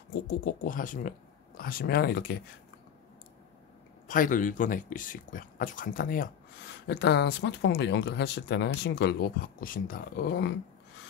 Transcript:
꽂고 꽂고 하시면 이렇게 파일을 읽어낼 수 있고요. 아주 간단해요. 일단 스마트폰과 연결하실 때는 싱글로 바꾸신 다음.